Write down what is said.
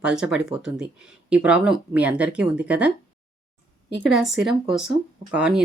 పలచబడిపోతుంది. ఈ ప్రాబ్లం మీ అందరికీ ఉంది కదా. ఇక్కడ సిరం కోసం ఒక ఆనియన్.